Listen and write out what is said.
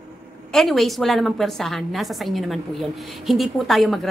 Anyways, wala namang pwersahan. Nasa sa inyo naman po yun. Hindi po tayo.